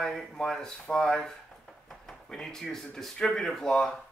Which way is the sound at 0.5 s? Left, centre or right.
Centre.